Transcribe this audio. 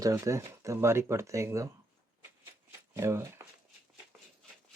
चढतोय तर बारीक पडतंय एकदम. हे बघा.